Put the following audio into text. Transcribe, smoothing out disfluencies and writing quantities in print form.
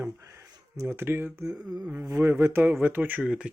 От, виточую.